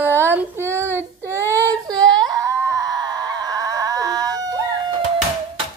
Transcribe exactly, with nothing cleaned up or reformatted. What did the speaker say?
I'm feeling this.